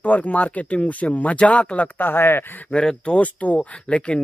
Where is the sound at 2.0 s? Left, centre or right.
Left.